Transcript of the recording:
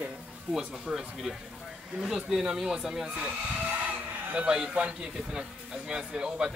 Post my first video. Mi just deh inna mi house and mi a seh, never eat pancake yet, yuh know. As mi a seh, over